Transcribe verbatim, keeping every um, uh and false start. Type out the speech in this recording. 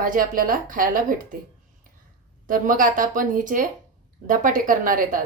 भाजी आपल्याला खायला भेटते. तर मग आता आपण हिचे धपाटे करणार आहेत आज.